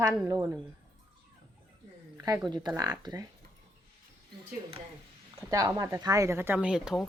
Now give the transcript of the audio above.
พันโลหนึ่ง ใครก็อยู่ตลาดอยู่ได้ มันชื่อใช่ เขาจะเอามาแต่ไทยแต่เขาจะมาเห็ดทง.